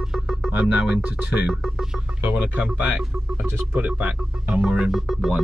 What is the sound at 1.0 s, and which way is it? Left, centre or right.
Speech, right.